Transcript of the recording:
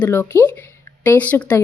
ఇందులోకి టేస్ట్కి తగిన.